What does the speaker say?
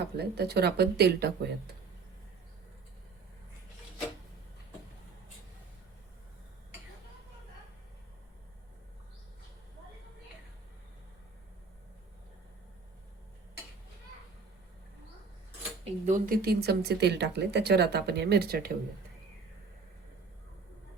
तापलंय, त्याच्यावर आपण तेल टाकूयात. एक 2 ते 3 चमचे तेल टाकले, त्याच्यावर आता आपण या मिरच्या ठेवूयात.